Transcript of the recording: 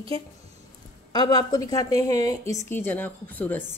ठीक है, अब आपको दिखाते हैं इसकी जना खूबसूरत।